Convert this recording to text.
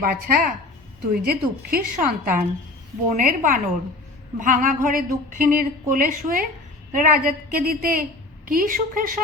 বাছা, তুই যে দুঃখীর সন্তান, বনের বানর, ভাঙা ঘরে দুঃখিনীর কোলে শুয়ে রাজাকে দিতে কি সুখের।